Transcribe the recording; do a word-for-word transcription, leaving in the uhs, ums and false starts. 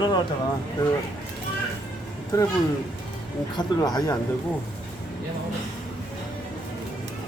나왔잖아. 그래서 travel 카드는 아예 안 되고.